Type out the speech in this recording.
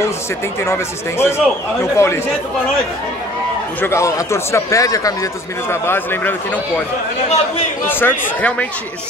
Gols e 79 assistências no Paulista. A torcida pede a camiseta dos meninos da base, lembrando que não pode. O Santos realmente.